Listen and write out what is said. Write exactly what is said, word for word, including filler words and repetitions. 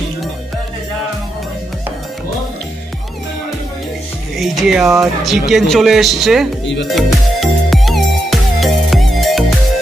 এই যে চিকেন চলে এসছে।